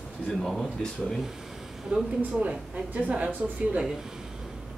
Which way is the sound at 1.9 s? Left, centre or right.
Right.